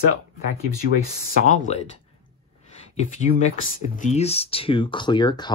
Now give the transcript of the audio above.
So that gives you a solid. If you mix these two clear